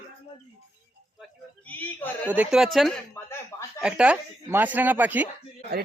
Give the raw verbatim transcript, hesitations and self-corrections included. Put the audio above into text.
তো দেখতে পাচ্ছেন একটা মাছরাঙা পাখি। আর।